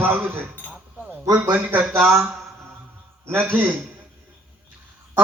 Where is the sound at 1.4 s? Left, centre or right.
Right.